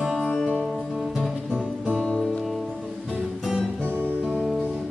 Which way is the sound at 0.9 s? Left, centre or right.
Centre.